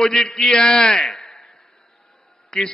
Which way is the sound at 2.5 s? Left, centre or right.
Centre.